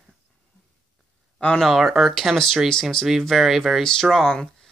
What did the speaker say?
Oh no, our chemistry seems to be very, very strong.